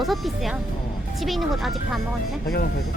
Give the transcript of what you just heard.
6피스야. 집에 있는 것 아직 다 안 먹었는데? 자기는 계속.